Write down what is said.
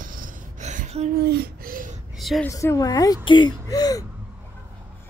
Finally, I should have my ice cream.